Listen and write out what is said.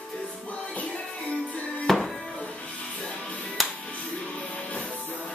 Is what I came to you. Tell me that you.